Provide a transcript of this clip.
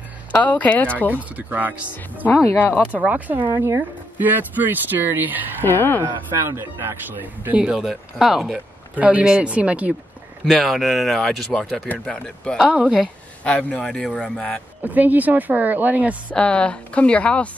Oh, okay, that's cool. It comes through the cracks. Wow, you got lots of rocks around here. Yeah, it's pretty sturdy. Yeah. I found it, actually. Didn't build it. I found it. Oh, you made it seem like you... No. I just walked up here and found it, but... Oh, okay. I have no idea where I'm at. Thank you so much for letting us come to your house.